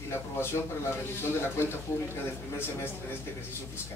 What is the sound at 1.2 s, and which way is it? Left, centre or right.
A man's voice, left.